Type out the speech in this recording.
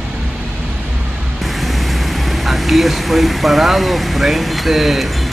Aquí estoy parado frente.